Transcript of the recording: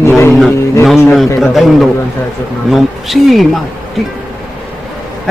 Non pretendo. Sì, ma.